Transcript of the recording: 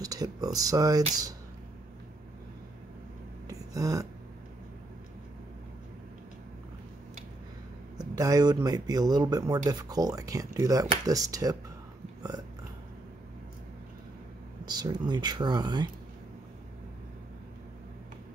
Just hit both sides. Do that. The diode might be a little bit more difficult. I can't do that with this tip, but I can certainly try.